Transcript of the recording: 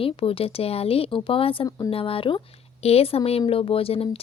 పూజ చేయాలి? ఉపవాసం ఉన్నవారు ఏ సమయంలో భోజనం